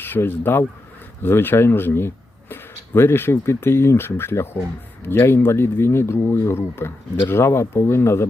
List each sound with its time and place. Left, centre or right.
0.0 s speech: left